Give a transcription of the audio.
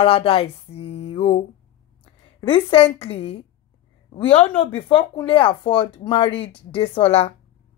Paradise o. Recently, we all know before Kunle Afod married Desola.